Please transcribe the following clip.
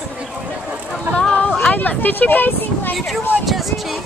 Hello. I love. Did you guys? Did you watch us cheat?